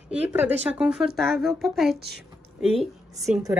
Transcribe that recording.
E pra deixar confortável, papete. E cintura.